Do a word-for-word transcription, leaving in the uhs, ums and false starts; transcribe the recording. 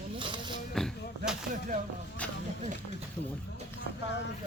Come on.